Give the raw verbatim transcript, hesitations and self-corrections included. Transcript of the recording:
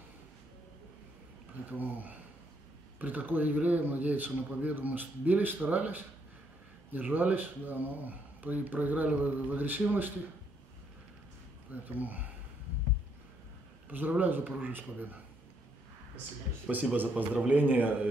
Поэтому при такой игре надеяться на победу мы бились, старались, держались, да, но проиграли в, в агрессивности. Поэтому поздравляю Запорожье с победой. Спасибо. Спасибо за поздравления.